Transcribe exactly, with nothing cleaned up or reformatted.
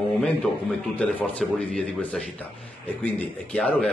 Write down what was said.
Momento, come tutte le forze politiche di questa città, e quindi è chiaro che